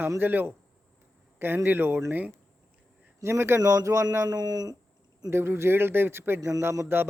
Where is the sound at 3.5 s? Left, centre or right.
Right.